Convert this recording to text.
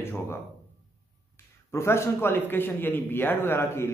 होगा। Professional qualification यानी BEd वगैरह के।